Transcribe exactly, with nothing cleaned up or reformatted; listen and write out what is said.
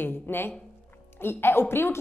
Né? E é o primo que